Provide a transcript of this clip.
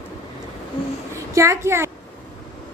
क्या किया?